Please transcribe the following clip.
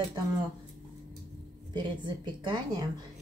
Поэтому перед запеканием